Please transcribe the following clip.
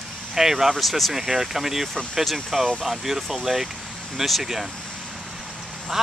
Hey, Robert Stritzinger here, coming to you from Pigeon Cove on beautiful Lake Michigan.